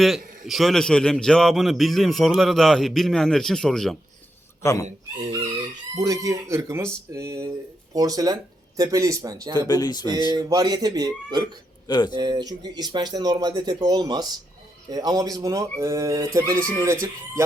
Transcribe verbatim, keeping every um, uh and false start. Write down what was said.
Şöyle söyleyeyim, cevabını bildiğim soruları dahi bilmeyenler için soracağım. Tamam. Aynen. Ee, buradaki ırkımız e, porselen tepeli ispenç. Yani bu, Tepeli ispenç. E, varyete bir ırk. Evet. E, çünkü ispençte normalde tepe olmaz. E, ama biz bunu e, tepelisini üretip.